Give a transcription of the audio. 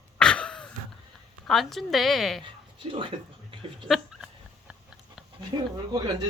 안 준대. 싫어. 물고기 언제?